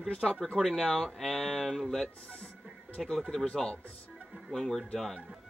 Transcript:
I'm going to stop recording now and let's take a look at the results when we're done.